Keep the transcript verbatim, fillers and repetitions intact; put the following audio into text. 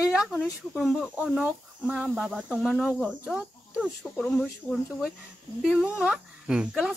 Akono sukrumbo onok ma baba tongma nogo joto sukrumbo sukrum sugoi bimung no glass.